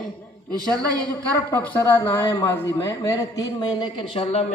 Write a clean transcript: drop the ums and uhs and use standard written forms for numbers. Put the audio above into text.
तो इंशाल्लाह ये जो करप्ट अफसरान आए माजी में, मेरे 3 महीने के इंशाल्लाह।